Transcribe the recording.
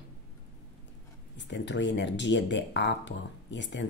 Este într-o energie de apă, este